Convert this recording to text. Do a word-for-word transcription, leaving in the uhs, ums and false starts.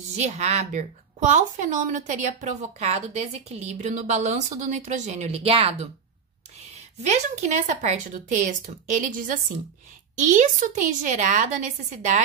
De Haber, qual fenômeno teria provocado desequilíbrio no balanço do nitrogênio ligado? Vejam que nessa parte do texto, ele diz assim: isso tem gerado a necessidade